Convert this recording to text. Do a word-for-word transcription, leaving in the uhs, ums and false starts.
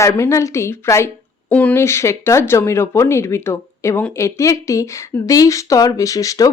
টার্মিনালটি প্রায় উনিশ হেক্টর জমির ওপর নির্মিত এবং এটি একটি দ্বিস্তর বিশিষ্ট।